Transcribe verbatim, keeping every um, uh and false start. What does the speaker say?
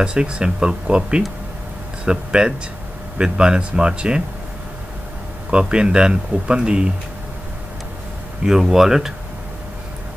Classic simple copy. It's a page with Binance Smart Chain. Copy and then open the your wallet.